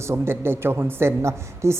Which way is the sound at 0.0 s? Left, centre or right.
Right.